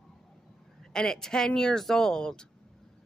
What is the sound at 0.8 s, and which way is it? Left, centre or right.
Speech, centre.